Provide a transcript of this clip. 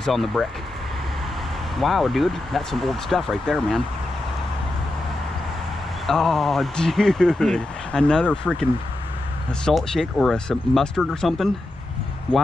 On the brick. Wow, dude, that's some old stuff right there, man. Oh, dude, another freaking salt shake or some mustard or something. Wow.